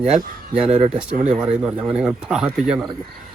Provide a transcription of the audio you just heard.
കഴിഞ്ഞാൽ ഞാനൊരു ടെസ്റ്റിമണി പറയുന്നു പറഞ്ഞു. അങ്ങനെ ഞങ്ങൾ പ്രാർത്ഥിക്കാൻ തുടങ്ങി.